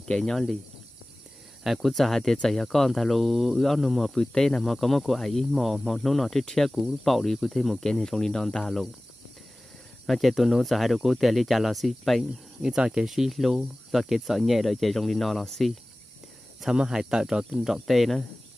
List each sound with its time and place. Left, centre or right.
0.2 s speech: centre
1.6 s speech: centre
1.9 s speech: centre
6.7 s speech: centre
10.0 s speech: centre
12.7 s speech: right
13.0 s speech: centre
16.6 s speech: centre